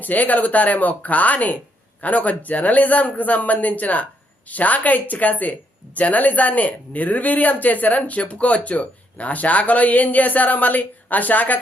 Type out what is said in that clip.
చేయగలుగుతారేమో, కానీ ఒక జర్నలిజంకి సంబంధించిన శాఖ ఇచ్చి కాసి జర్నలిజాన్ని నిర్వీర్యం చేశారని చెప్పుకోవచ్చు. ఆ శాఖలో ఏం చేశారో మళ్ళీ ఆ శాఖ.